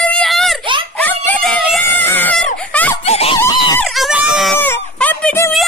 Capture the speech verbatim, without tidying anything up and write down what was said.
Year, Happy New Year, Happy New Year, Happy New Year.